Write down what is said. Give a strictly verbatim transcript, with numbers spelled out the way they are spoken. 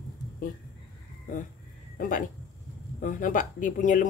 Ni. Ha, nampak ni? Ha, nampak dia punya lembut.